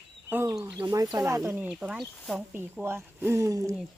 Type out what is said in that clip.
เออหน่อไม้ฝรั่ง แต่ว่าตัวนี้ประมาณ2 ปีกว่า อืม ตัวนี้